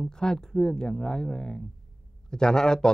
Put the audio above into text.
คลาดเคลื่อนอย่างร้ายแรง อาจารย์ฮะแล้วตอน